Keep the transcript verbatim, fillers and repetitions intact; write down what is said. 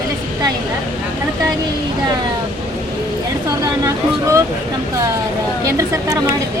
ಬೆಲೆ ಸಿಗ್ತಾ ಇಲ್ಲ. ಅದಕ್ಕಾಗಿ ಈಗ ಎರಡು ಸಾವಿರದ ನಾಲ್ಕುನೂರು ನಮ್ಮ ಕ- ಕೇಂದ್ರ ಸರ್ಕಾರ ಮಾಡಿದೆ.